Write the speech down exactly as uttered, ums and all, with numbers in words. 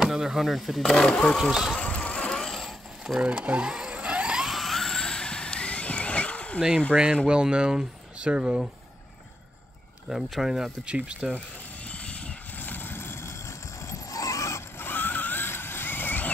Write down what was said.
Another hundred fifty dollar purchase for a, a name brand, well-known servo. I'm trying out the cheap stuff.